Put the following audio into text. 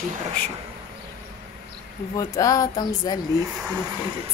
Хорошо. Вот, а там залив находится.